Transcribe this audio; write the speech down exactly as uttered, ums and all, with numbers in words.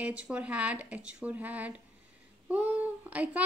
H for hat, H for hat. Oh, I can't.